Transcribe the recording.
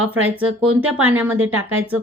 वापरायचं, कोणत्या पाण्यामध्ये टाकायचं.